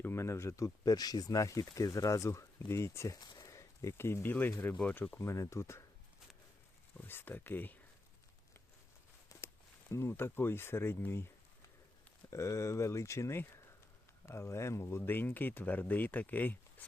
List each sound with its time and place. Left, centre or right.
0.0 s speech: left
3.2 s speech: left
7.1 s speech: left
9.3 s walk: left
9.9 s speech: left
12.3 s speech: left